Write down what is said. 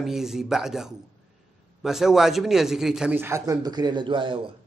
التمييز بعده. مثلا واجب نییە ذکری تەمیز حتما بکرێ لە دوایەوە.